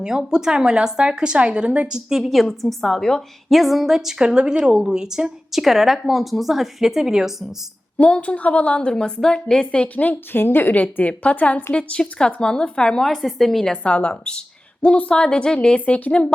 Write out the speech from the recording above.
Bu termal astar kış aylarında ciddi bir yalıtım sağlıyor. Yazın da çıkarılabilir olduğu için çıkararak montunuzu hafifletebiliyorsunuz. Montun havalandırması da LS2'nin kendi ürettiği patentli çift katmanlı fermuar sistemiyle sağlanmış. Bunu sadece LS2'nin